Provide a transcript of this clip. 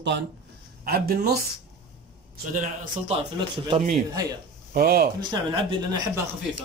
سلطان عبي النص، بعدين سلطان في المكتب. سلطان مين؟ الهيئة. آه. كنا نعمل نعبي لأن أحبها خفيفة.